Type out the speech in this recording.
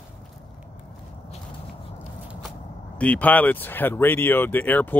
The pilots had radioed the airport.